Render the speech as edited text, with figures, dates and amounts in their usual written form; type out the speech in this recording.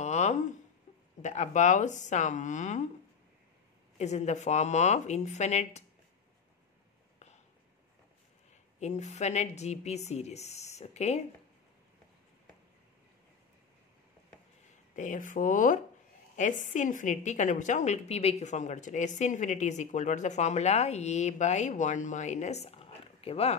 The above sum is in the form of infinite GP series. Okay. Therefore, S infinity கண்டுபிடிச்சா உங்களுக்கு P by Q form கிடைச்சிடும். S infinity is equal to, what is the formula? A by 1 minus R. ஓகேவா?